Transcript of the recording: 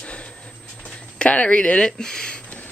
Kind of redid it.